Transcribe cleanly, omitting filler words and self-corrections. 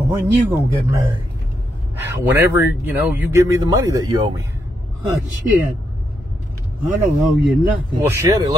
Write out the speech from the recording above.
When you gonna get married? Whenever, you know, you give me the money that you owe me. Oh, shit. I don't owe you nothing. Well, shit, it